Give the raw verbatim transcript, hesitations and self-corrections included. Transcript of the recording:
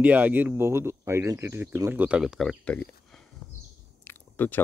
India ಆಗಿರಬಹುದು. Identity ಸಿಕ್ಕಿದ ಮೇಲೆ ಗೊತ್ತಾಗುತ್ತೆ ಕರೆಕ್ಟಾಗಿ. ಒಟ್ಟು.